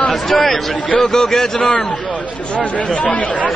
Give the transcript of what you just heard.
George. Go, go, gadget arm.